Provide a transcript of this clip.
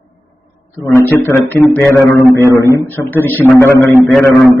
துருவ நட்சத்திரத்தின் பேரருளும் பேரொளியும் சப்தரிஷி மண்டலங்களின் பேரருளும்.